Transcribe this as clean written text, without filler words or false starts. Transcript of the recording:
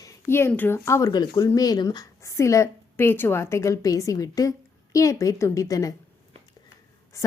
என்று அவர்களுக்குள் மேலும் சில பேச்சுவார்த்தைகள் பேசிவிட்டு இணைப்பை துண்டித்தனர்.